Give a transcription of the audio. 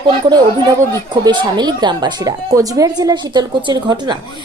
করে অভিনব বিক্ষোভে সামিল গ্রামবাসীরা। কোচবিহার জেলার শীতলকুচির ঘটনা।